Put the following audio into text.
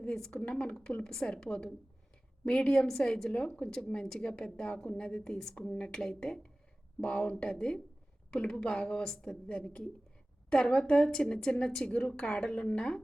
తీసుకున్నా మనకు పులుపు సరిపోదు. మీడియం సైజులో కొంచెం మంచిగా పెద్ద ఆకున్నది తీసుకున్నట్లయితే బాగుంటుంది, పులుపు బాగా వస్తుంది దానికి. తర్వాత చిన్న చిన్న చిగురు కాడలున్న.